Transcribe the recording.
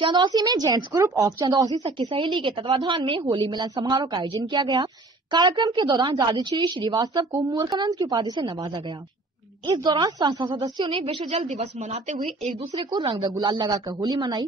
चंदौसी में gents group of Chandausi सखी सहेली के तत्वाधान में होली मिलन समारोह का आयोजन किया गया। कार्यक्रम के दौरान राजश्री श्रीवास्तव को मूर्खानंद की उपाधि से नवाजा गया। इस दौरान संस्था सदस्यों ने विश्व जल दिवस मनाते हुए एक दूसरे को रंग व गुलाल लगाकर होली मनाई।